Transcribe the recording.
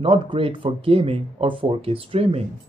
Not great for gaming or 4K streaming.